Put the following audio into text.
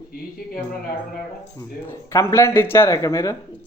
CC కెమెరాలు ఆడున్నాడు లేవు. Complaint ఇచ్చారా మీరు?